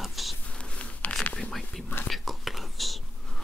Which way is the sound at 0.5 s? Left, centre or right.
Centre.